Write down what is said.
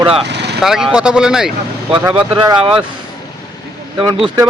ওরা। তারা কি কথা বলে নাই? কথাবার্তার আওয়াজ তেমন বুঝতে।